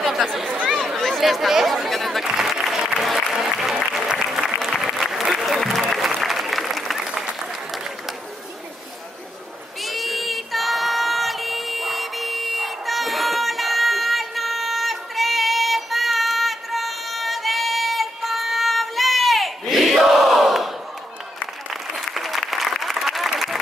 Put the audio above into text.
Les tres?